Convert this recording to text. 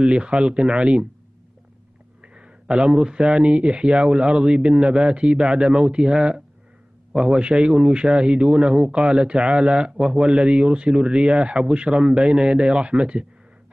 خلق عليم. الأمر الثاني إحياء الأرض بالنبات بعد موتها، وهو شيء يشاهدونه. قال تعالى: وهو الذي يرسل الرياح بشرا بين يدي رحمته.